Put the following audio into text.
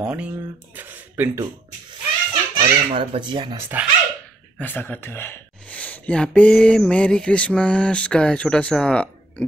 Morning Pintu. अरे हमारा बजिया नाश्ता नाश्ता करते हुए यहाँ पे मैरी क्रिसमस का छोटा सा।